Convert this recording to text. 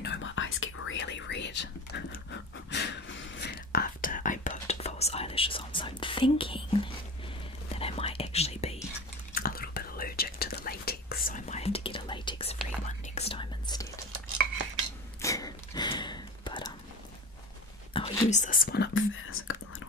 No, my eyes get really red after I put false eyelashes on, so I'm thinking that I might actually be a little bit allergic to the latex, so I might have to get a latex free one next time instead. But I'll use this one up first. I've got the little